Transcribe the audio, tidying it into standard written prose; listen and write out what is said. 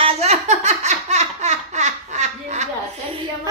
Yılda sen.